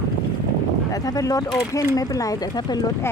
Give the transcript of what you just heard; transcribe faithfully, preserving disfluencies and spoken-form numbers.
แต่ถ้าเป็นรถ open ไม่เป็นไร แต่ถ้าเป็นรถแอ